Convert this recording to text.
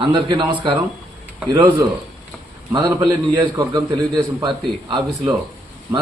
అందరికీ నమస్కారం. ఈరోజు మదనపల్లి నియోజకవర్గం తెలుగుదేశం పార్టీ ఆఫీసులో.